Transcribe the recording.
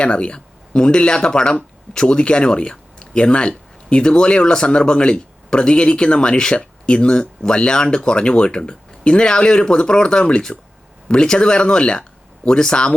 അറിയാം, മുണ്ടില്ലാത്ത പടം ചോദിക്കാനും അറിയാം. എന്നാൽ ഇതുപോലെയുള്ള സന്ദർഭങ്ങളിൽ പ്രതികരിക്കുന്ന മനുഷ്യർ ഇന്ന് വല്ലാണ്ട് കുറഞ്ഞു പോയിട്ടുണ്ട്. ഇന്ന് രാവിലെ ഒരു പൊതുപ്രവർത്തകൻ വിളിച്ചത് വേറൊന്നുമല്ല, ഒരു